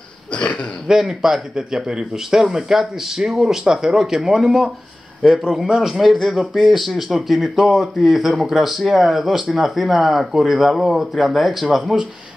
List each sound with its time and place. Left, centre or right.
0.3 s speech: left
0.8 s a man's voice: centre